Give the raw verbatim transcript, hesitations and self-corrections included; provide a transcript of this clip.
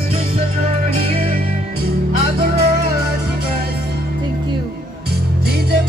Thank you.